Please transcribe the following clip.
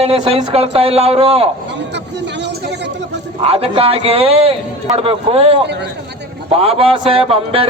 ಸಹಿಸ್ಕೊಳ್ತಾ ಇಲ್ಲ ಅವರು. ಅದಕ್ಕಾಗಿ ಮಾಡ್ಬೇಕು. ಬಾಬಾ ಸಾಹೇಬ್ ಅಂಬೇಡ್ಕರ್.